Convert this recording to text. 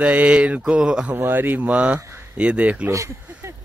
रहे इनको हमारी माँ, ये देख लो।